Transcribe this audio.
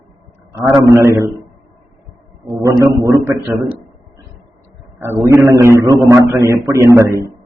ஆரம்ப நிலைகள் ஒவ்வொன்றும் உருப்பெற்றது. ஆக உயிரினங்களின் ரூப மாற்றங்கள் எப்படி என்பதை.